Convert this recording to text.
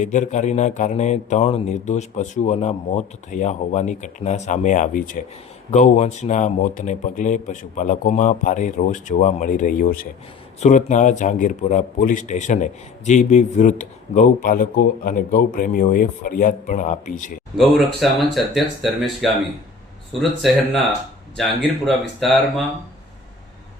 બેદરકારીના કારણે ત્રણ નિર્દોષ પશુઓના મોત થયા હોવાની ઘટના સામે આવી છે. ગૌવંશના મોતને પગલે પશુપાલકોમાં ભારે રોષ જોવા મળી રહ્યો છે. સુરતના જહાંગીરપુરા પોલીસ સ્ટેશને જીઈબી વિરુદ્ધ ગૌપાલકો અને ગૌપ્રેમીઓએ ફરિયાદ પણ આપી છે. ગૌરક્ષા મંચ અધ્યક્ષ ધર્મેશ ગામી. સુરત શહેરના જહાંગીરપુરા વિસ્તારમાં.